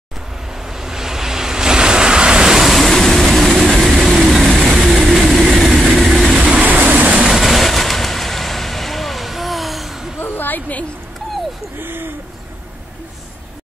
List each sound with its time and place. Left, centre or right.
0.7 s vehicle: centre
2.6 s waves: centre
3.3 s vehicle: centre
4.7 s train: centre
6.8 s vehicle: right
7.2 s vehicle: centre
10.2 s a sound: left
11.8 s a sound: right